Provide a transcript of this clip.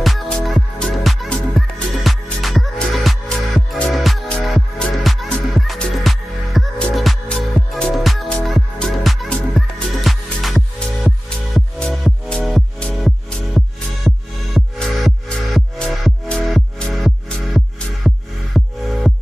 (no speech)